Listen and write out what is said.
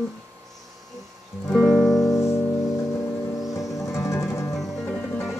(no speech)